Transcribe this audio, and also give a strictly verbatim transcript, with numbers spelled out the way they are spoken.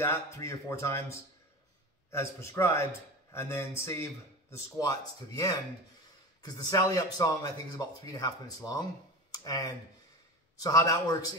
That three or four times as prescribed, and then save the squats to the end, because the Sally Up song, I think, is about three and a half minutes long. And so how that works